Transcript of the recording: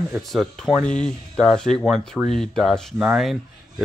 It's a 20-813-9.